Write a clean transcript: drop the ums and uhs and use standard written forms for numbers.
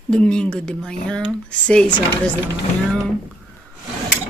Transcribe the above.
Domingo de manhã, 6 horas da manhã.